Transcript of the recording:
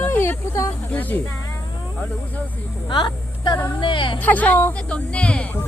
예쁘다. 그렇지. 아따 덥네. 타셔. 아따 덥네.